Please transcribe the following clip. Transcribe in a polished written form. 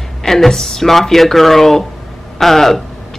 And this mafia girl